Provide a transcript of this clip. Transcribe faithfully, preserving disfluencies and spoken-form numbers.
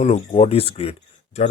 হলো god is great, যার।